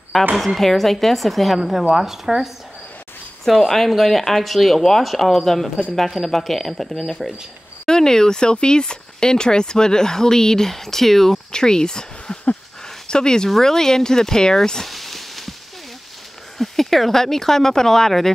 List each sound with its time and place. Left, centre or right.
0.4 s speech: centre
7.2 s speech: centre
7.8 s speech: centre
11.5 s speech: centre
14.9 s a sound: centre
16.5 s speech: centre